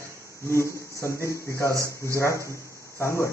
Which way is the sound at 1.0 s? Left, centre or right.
Left.